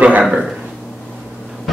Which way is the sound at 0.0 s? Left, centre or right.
Right.